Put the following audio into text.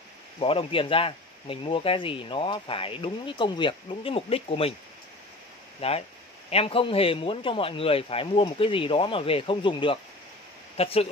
Bỏ đồng tiền ra, mình mua cái gì nó phải đúng cái công việc, đúng cái mục đích của mình. Đấy, em không hề muốn cho mọi người phải mua một cái gì đó mà về không dùng được. Thật sự.